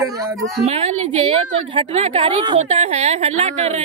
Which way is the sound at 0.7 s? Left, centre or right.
Right.